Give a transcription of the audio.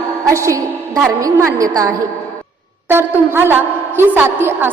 अशी धार्मिक मान्यता आहे. तर तुम्हाला ही साती.